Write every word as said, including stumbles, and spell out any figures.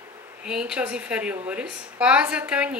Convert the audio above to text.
Rente aos inferiores, quase até o início.